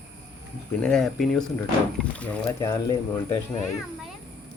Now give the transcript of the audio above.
പിന്നെ ഒരു happy news ഉണ്ട് കേട്ടോ, ഞങ്ങളെ ചാനൽ മോണിറ്റേഷനായി.